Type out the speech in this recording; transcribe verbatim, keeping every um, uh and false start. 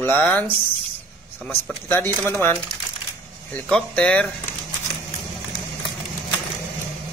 Ambulans sama seperti tadi teman-teman. Helikopter.